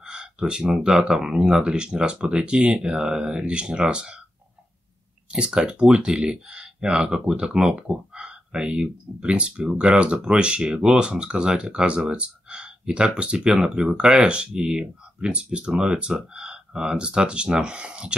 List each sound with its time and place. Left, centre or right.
0.0 s a sound: right
0.7 s speech: centre
5.3 s speech: right